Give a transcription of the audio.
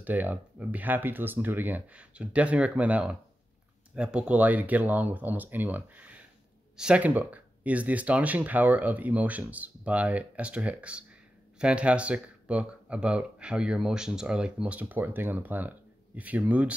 Day. I'd be happy to listen to it again. So definitely recommend that one. That book will allow you to get along with almost anyone. Second book is The Astonishing Power of Emotions by Esther Hicks. Fantastic book about how your emotions are like the most important thing on the planet. If your mood